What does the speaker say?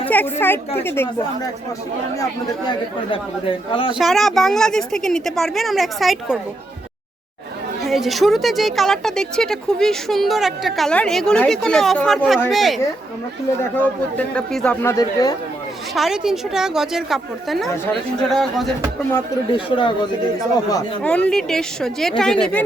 এক সাইড থেকে দেখবো। আমরা এক পাশে করে নিয়ে আপনাদেরকে এক এক করে দেখাবো। দেখেন কালার। সারা বাংলাদেশ থেকে নিতে পারবেন। আমরা এক সাইড করব। এই যে শুরুতে যে কালারটা দেখছি, এটা খুবই সুন্দর একটা কালার। এগুলো কি কোনো অফার থাকবে? আমরা খুলে দেখাবো প্রত্যেকটা পিস আপনাদেরকে। 350 টাকা গজের কাপড়, তাই না? 350 টাকা গজের কাপড়, মাত্র 150 টাকা গজে দিয়ে দিচ্ছি অফার। অনলি 150, যেটাই নেবেন।